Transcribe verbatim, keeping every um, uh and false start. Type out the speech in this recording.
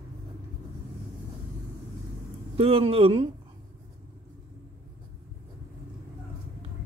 Tương ứng.